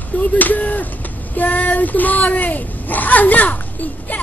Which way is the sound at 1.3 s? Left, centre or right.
Left.